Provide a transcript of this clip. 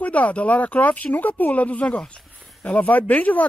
Cuidado, a Lara Croft nunca pula nos negócios. Ela vai bem devagar.